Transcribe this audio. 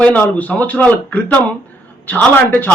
34 సంవత్సరాల క్రితం చాలా అంటే.